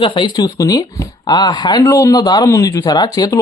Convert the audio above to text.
Size చూసుకుని ఆ హ్యాండ్లో ఉన్న దారం ఉంది చూసారా, చేతిలో.